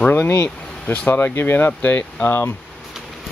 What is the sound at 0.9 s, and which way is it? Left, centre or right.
Speech, left.